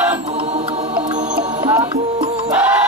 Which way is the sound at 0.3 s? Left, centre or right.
Right.